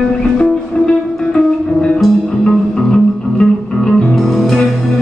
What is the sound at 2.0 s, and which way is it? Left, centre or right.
Music, centre.